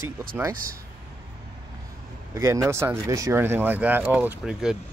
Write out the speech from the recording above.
Seat looks nice. Again, no signs of issue or anything like that. All looks pretty good.